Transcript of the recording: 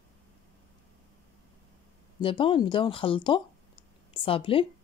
دابا نبداو نخلطو صابلي.